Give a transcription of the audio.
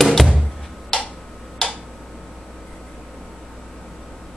(no speech)